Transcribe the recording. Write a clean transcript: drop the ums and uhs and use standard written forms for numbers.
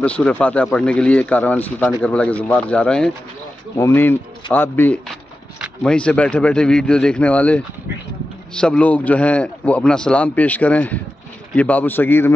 सूरह फातिहा पढ़ने के लिए कारवान सुल्तान करबला के ज़ुव्वार जा रहे हैं। मोमिनीन, आप भी वहीं से बैठे बैठे वीडियो देखने वाले सब लोग जो हैं वो अपना सलाम पेश करें। ये बाबू सगीर में।